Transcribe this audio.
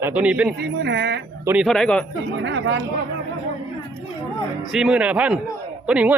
ตัวนี้เป็น 45,000 ตัวนี้เท่าไหร่ก็ 45,000 45,000ตัวนี้งัว